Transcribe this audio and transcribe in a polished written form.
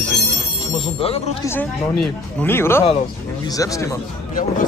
Schon mal so ein Burgerbrot gesehen? Noch nie. Noch nie, oder? Total aus. Irgendwie selbst gemacht.